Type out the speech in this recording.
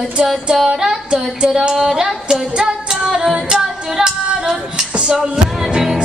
Some legends.